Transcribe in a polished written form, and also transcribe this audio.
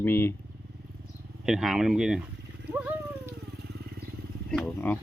มี เห็นหางมันเมื่อกี้เนี่ย เอา